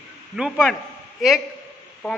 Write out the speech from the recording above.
પણ એક.